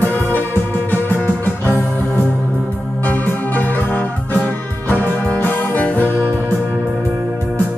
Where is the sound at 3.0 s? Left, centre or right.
Left.